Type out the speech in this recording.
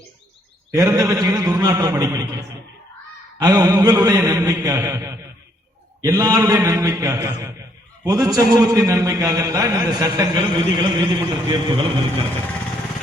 திறந்து வச்சீங்கன்னா துர்நாற்றம் அடிக்கும். ஆக உங்களுடைய நன்மைக்காக, எல்லாருடைய நன்மைக்காக, பொது சமூகத்தின் நன்மைக்காகத்தான் இந்த சட்டங்களும் விதிகளும் நீதிமன்ற தீர்ப்புகளும் இருக்கிறது.